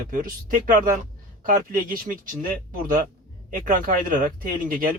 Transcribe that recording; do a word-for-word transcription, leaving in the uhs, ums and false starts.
Yapıyoruz. Tekrardan CarPlay'e geçmek için de burada ekran kaydırarak T-Link'e gelip.